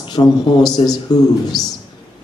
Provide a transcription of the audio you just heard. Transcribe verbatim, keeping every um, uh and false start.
From horses' hooves.